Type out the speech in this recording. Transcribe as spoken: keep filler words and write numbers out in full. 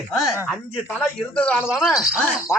அஞ்சு தலை இருந்ததால தானே.